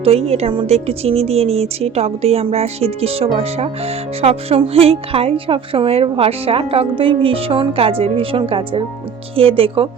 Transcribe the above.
দই, এটার মধ্যে একটু চিনি দিয়ে নিয়েছি। টক দই আমরা শীত গ্রীষ্ম বর্ষা সব সময়ই খাই, সব সময়ের ভরসা। টক দই ভীষণ কাজের, ভীষণ কাজের, খেয়ে দেখো।